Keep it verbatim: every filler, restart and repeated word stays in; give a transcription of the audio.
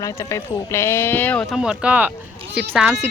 ลังจะไปผูกแล้ว ทั้งหมดก็ สิบสาม